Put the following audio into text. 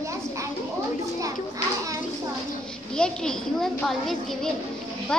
Yes, an old stem. I am sorry. Dear tree, you have always given, but